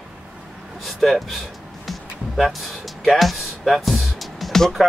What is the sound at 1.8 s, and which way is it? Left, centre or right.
Music, centre.